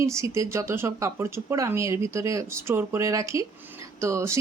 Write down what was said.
শীতের যত সব কাপড় চোপড় আমি এর ভিতরে স্টোর করে রাখি। তো।